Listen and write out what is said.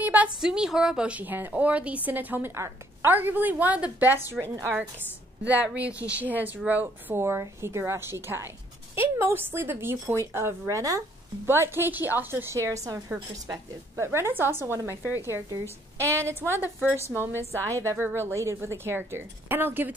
About Tsumihoroboshi-hen, or the Sin Atonement arc. Arguably one of the best written arcs that Ryukishi has wrote for Higurashi Kai. In mostly the viewpoint of Rena, but Keiichi also shares some of her perspective. But Rena's also one of my favorite characters, and it's one of the first moments that I have ever related with a character. And I'll give it